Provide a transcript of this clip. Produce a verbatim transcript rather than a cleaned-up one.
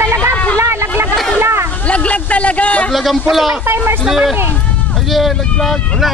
Talaga, pula. Laglag ang pula. Laglag talaga. Laglag ang pula. May timers naman eh. Sige, laglag.